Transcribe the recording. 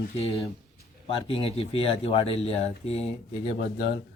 आमची पार्किंगाची फी आहा ती वाडयल्ली आहा, ती तेजे बद्दल.